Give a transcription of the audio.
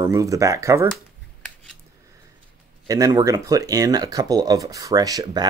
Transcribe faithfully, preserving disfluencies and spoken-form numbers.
Remove the back cover. And then we're gonna put in a couple of fresh batteries.